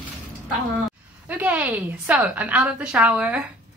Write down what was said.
Okay, so I'm out of the shower.